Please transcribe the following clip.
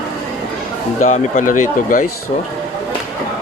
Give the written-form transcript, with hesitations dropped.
Ang dami pala rito, guys. Oh.